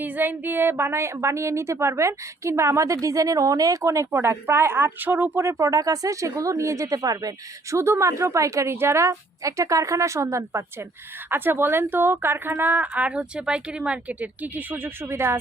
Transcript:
Design দিয়ে বানিয়ে নিতে পারবেন, কিংবা আমাদের ডিজাইনের অনেক অনেক প্রোডাক্ট, প্রায় 800-র উপরে প্রোডাক্ট আছে, সেগুলো নিয়ে যেতে পারবেন। শুধুমাত্র পাইকারি, যারা একটা কারখানার সন্ধান পাচ্ছেন। আচ্ছা বলেন তো, কারখানা আর হচ্ছে পাইকারি মার্কেটের কি কি সুযোগ সুবিধা?